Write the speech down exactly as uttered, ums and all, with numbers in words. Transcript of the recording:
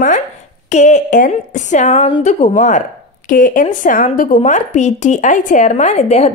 K N Shantakumar. K N Shantakumar P T I chairman. ഇദ്ദേഹം.